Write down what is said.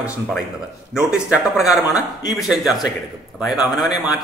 പറയുന്നത്. നോട്ടീസ് ചട്ടപ്രകാരമാണ് ഈ വിഷയം ചർച്ചയ്ക്കെടുക്കും. അതായത് അവനവനെ